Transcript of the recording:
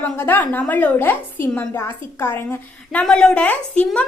அவங்க தான் நம்மளோட சிம்மம் ராசிக்காரங்க. நம்மளோட சிம்மம்.